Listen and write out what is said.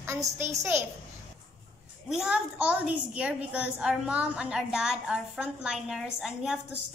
And stay safe. We have all this gear because our mom and our dad are frontliners and we have to